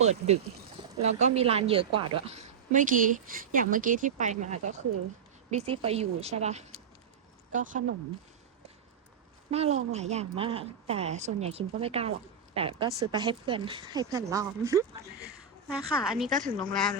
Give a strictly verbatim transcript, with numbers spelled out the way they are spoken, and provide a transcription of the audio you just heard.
ปิดดึก แล้วก็มีร้านเยอะกว่าด้วย เมื่อกี้ อย่างเมื่อกี้ที่ไปมาก็คือ Busy for You ใช่ปะ ก็ขนม น่าลองหลายอย่างมาก แต่ส่วนใหญ่คิมก็ไม่กล้าหรอก แต่ก็ซื้อไปให้เพื่อน ให้เพื่อนลอง มาค่ะ อันนี้ก็ถึงโรงแรม